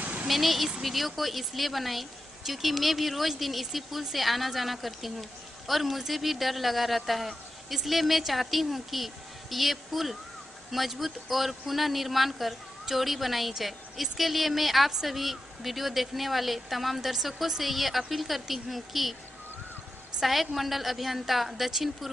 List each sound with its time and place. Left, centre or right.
0.0 s a sound: right
0.3 s speech: centre
20.2 s speech: centre